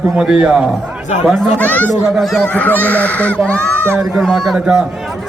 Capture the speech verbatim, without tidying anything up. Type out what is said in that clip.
मध्ये या. पन्नास किलो गटाच्या पुकारलेल्या पैलवाना तयार करून आखाड्याच्या.